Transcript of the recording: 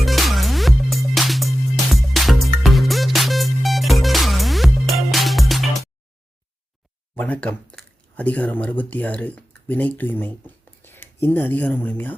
வணக்கம். அதிகாரம் 66, வினை தூய்மை. இந்த அதிகாரம் மூலியமாக.